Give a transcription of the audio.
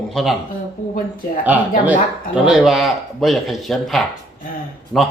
เท่านั้น เออ ปู่เพิ่นจะ ก็เลย ย้ำหลักตลอด ก็เลยว่าบ่อยากให้เขียนพลาด เนาะ